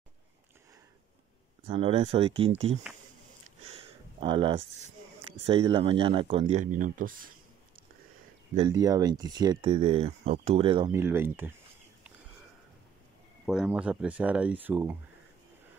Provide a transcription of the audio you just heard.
San Lorenzo de Quinti a las 6 de la mañana con 10 minutos del día 27 de octubre de 2020. Podemos apreciar ahí su